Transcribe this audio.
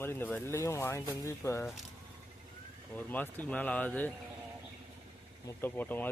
மாதிரி இந்த வெள்ளையும் வாங்கிட்டு வந்து இப்போ ஒரு மாதத்துக்கு மேலே ஆகுது. முட்டை போட்ட மாதிரி.